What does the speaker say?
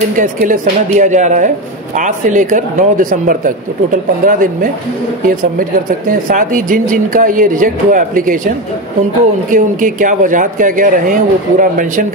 दिन का इसके लिए समय दिया जा रहा है, आज से लेकर 9 दिसंबर तक, तो टोटल 15 दिन में ये सबमिट कर सकते हैं। साथ ही जिन जिनका ये रिजेक्ट हुआ एप्लीकेशन, उनको उनके उनके क्या वजाहत क्या क्या रहे हैं वो पूरा मेंशन।